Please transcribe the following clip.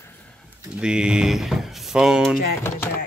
The phone. Jack.